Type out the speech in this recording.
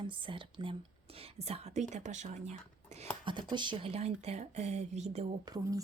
Серпнем. Загадуйте бажання. А також ще гляньте відео про